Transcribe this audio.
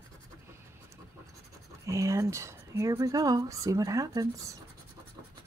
And here we go. See what happens.